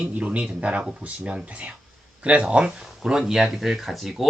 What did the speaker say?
이론이 된다라고 보시면 되세요. 그래서 그런 이야기들을 가지고.